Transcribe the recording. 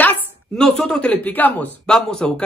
Nosotros te lo explicamos. Vamos a buscar.